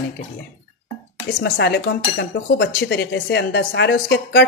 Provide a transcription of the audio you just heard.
के लिए। इस मसाले को हम चिकन पे खूब अच्छी तरीके से अंदर सारे उसके कट।